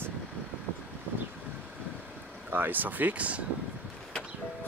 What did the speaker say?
ISOFIX.